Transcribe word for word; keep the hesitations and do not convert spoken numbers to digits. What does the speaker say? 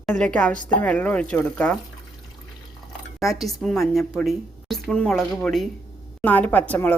അതിലേക്ക് ആവശ്യത്തിന് വെള്ളം ഒഴിച്ചു കൊടുക്കുക. കാ ടീസ്പൂൺ മഞ്ഞൾപ്പൊടി, ഒരു സ്പൂൺ മുളക് പൊടി, നാല് പച്ചമുളക്.